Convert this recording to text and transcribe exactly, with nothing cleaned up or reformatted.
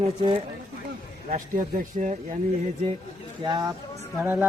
चे राष्ट्रीय अध्यक्ष यांनी हे जे या स्थळाला.